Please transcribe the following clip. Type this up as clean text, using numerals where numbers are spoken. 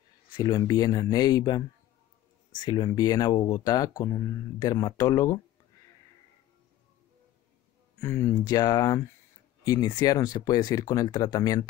Si lo envíen a Neiva, si lo envíen a Bogotá con un dermatólogo. Ya iniciaron, se puede decir, con el tratamiento.